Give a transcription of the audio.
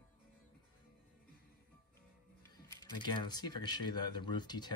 And again, let's see if I can show you the roof detail.